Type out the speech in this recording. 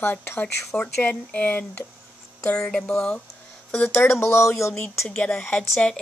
Touch 4th gen and 3rd and below. For the 3rd and below, you'll need to get a headset.